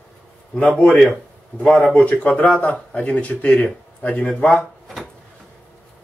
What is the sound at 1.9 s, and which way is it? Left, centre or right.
Speech, left.